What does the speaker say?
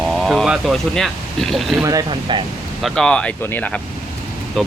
คือว่าตัวชุดเนี้ยผมซื้อมาได้1,800 แล้วก็ไอตัวนี้แหละครับ ตัว